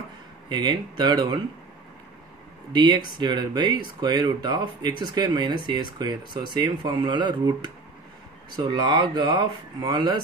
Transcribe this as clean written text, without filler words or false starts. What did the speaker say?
Again third one, dx divided by square root of x square minus a square. So same formula root. So log of modulus.